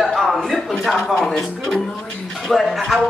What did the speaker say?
Nipple top on in school. But I